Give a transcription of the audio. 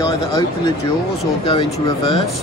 Either open the jaws or go into reverse.